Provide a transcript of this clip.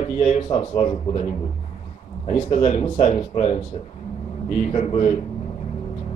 Я ее сам свожу куда-нибудь. Они сказали, мы сами справимся. И как бы.